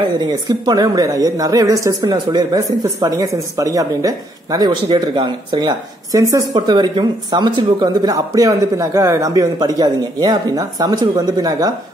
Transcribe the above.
இதை நீங்க ஸ்கிப் பண்ணவே முடியாது. நான் நிறைய வீடியோ ஸ்ட்ரெஸ் பண்ணி நான் சொல்லியிருப்பேன், சென்சஸ் படிங்க சென்சஸ் படிங்க அப்படின்ட்டு நிறைய கொஸ்டின் கேட்டிருக்காங்க. சரிங்களா? சென்சஸ் பொறுத்த வரைக்கும் சமச்சீர் புக் வந்து அப்படியே வந்து பின்னாக்கா நம்பி வந்து படிக்காதீங்க. ஏன் அப்படின்னா சமச்சீர் புக் வந்து பின்னாக்கா